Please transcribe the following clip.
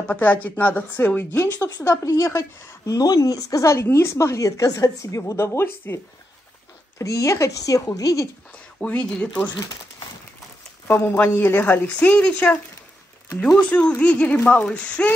Потратить надо целый день, чтобы сюда приехать. Но сказали, не смогли отказать себе в удовольствии. Приехать, всех увидеть. Увидели тоже, по-моему, они Олега Алексеевича. Люсю увидели, малышей.